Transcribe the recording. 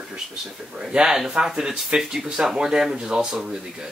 Specific, right? Yeah, and the fact that it's 50% more damage is also really good.